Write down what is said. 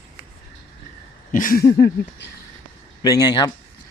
เป็นไงครับ